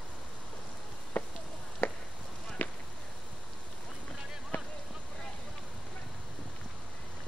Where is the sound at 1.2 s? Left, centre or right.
Left.